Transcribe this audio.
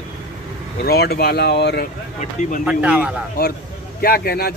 Rod वाला और पट्टी बंधी हुई, और क्या कहना।